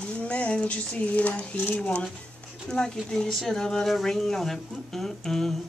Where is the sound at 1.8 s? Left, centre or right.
Left.